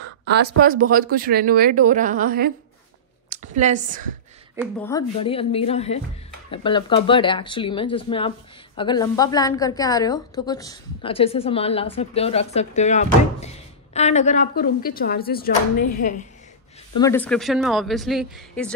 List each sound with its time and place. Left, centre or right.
0.6 s a woman's voice: right
4.6 s a woman's voice: centre; by 16.3 s left
17.0 s speech: centre